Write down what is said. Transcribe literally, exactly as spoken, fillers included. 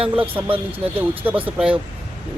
దివ్యాంగులకు సంబంధించిన అయితే ఉచిత బస్సు ప్రయో.